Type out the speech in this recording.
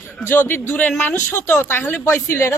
যদি দূরের মানুষ হতো তাহলে ভয় ছিল। এটা।